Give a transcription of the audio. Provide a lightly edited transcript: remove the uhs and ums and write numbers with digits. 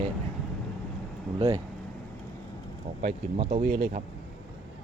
นู่นเลย ออกไปขึ้นมอเตอร์เวย์เลยครับ